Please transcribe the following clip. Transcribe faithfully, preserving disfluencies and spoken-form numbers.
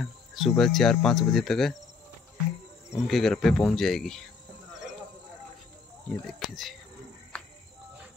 सुबह चार पाँच बजे तक उनके घर पे पहुंच जाएगी। ये देखिए जी।